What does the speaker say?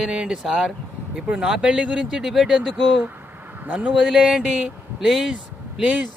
చేయండి సార్. ఇప్పుడు నా పెళ్లి గురించి డిబేట్ ఎందుకు? నన్ను వదిలేయండి ప్లీజ్ ప్లీజ్.